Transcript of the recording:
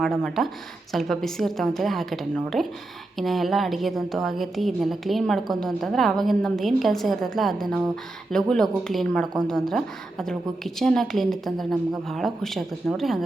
ಮಾಡೋ ಮಟ್ಟ ಸ್ವಲ್ಪ ಬಿಸಿ ಇರ್ತಾವೆ ಅಂತೇಳಿ ಹಾಕಿಟ್ಟೆ ನೋಡಿರಿ. ಇನ್ನು ಎಲ್ಲ ಅಡುಗೆದಂತೂ ಆಗೈತಿ. ಇದನ್ನೆಲ್ಲ ಕ್ಲೀನ್ ಮಾಡ್ಕೊಂಡು ಅಂತಂದ್ರೆ ಆವಾಗಿಂದ ನಮ್ದು ಏನು ಕೆಲಸ ಇರ್ತೈತಲ್ಲ ಅದನ್ನ ನಾವು ಲಘು ಲಘು ಕ್ಲೀನ್ ಮಾಡ್ಕೊಂಡು ಅಂದ್ರೆ ಅದ್ರೊಳಗೂ ಕಿಚನ ಕ್ಲೀನ್ ಇತ್ತಂದ್ರೆ ನಮ್ಗೆ ಭಾಳ ಖುಷಿ ಆಗ್ತೈತೆ ನೋಡಿರಿ. ಹಂಗೆ.